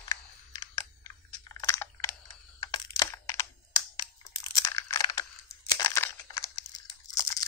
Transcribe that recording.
(no speech)